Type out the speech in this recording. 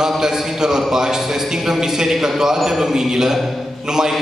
Noaptea Sfintelor Paști se sting în biserică toate luminile, numai.